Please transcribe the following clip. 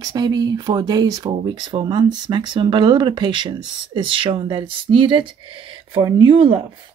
Maybe 4 days, 4 weeks, 4 months maximum. But a little bit of patience is shown that it's needed for new love.